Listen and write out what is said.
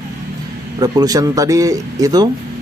Revolution tadi itu.